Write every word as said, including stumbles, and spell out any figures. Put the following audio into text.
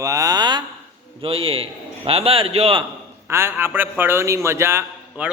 જોઈએ, બરાબર? જો આ આપણે ફળોની મજા વાળું.